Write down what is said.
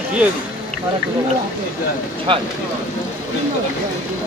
هي هذه شحال؟